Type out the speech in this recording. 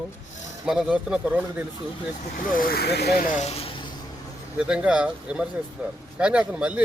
మనం చూస్తున్న కుర్రోళ్ళకి తెలుసు, ఫేస్బుక్లో విపరీతమైన విధంగా విమర్శిస్తున్నారు. కానీ అతను మళ్ళీ.